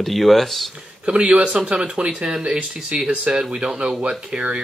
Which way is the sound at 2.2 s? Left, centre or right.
Centre.